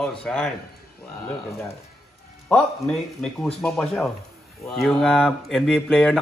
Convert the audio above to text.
All signed. Wow. Look at that. Oh, may Kuzma pa siya. Oh. Wow. Yung NBA player na.